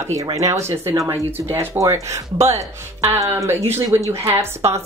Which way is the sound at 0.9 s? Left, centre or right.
Right.